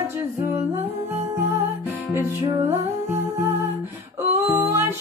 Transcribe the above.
Just ooh la la la, it's true la la la. Ooh, I